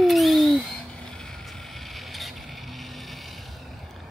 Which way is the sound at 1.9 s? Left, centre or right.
Centre.